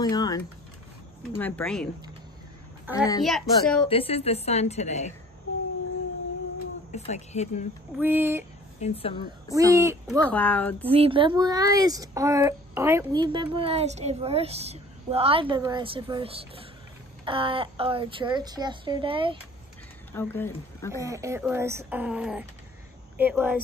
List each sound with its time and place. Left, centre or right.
0.0 s a sound: centre
1.3 s a child's voice: centre
2.9 s a child's voice: centre
3.9 s a woman's voice: left
6.9 s a woman's voice: left
8.0 s speech: centre
8.7 s a woman's voice: left
9.5 s speech: centre
10.2 s a child's voice: centre
10.9 s a woman's voice: centre
20.1 s speech: centre
21.0 s speech: centre